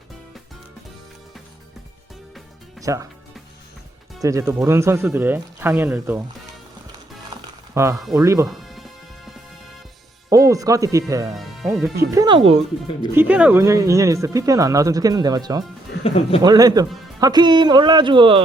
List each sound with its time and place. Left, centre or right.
2.8 s speech: centre
4.2 s speech: centre
7.3 s music: centre
8.0 s speech: centre
10.2 s speech: centre
11.3 s speech: centre
12.1 s speech: centre
13.0 s speech: centre
16.0 s speech: centre
16.4 s speech: centre